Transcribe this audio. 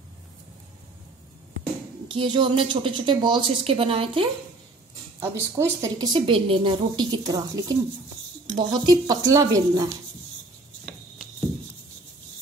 ये जो हमने छोटे छोटे बॉल्स इसके बनाए थे, अब इसको इस तरीके से बेल लेना है रोटी की तरह, लेकिन बहुत ही पतला बेलना है।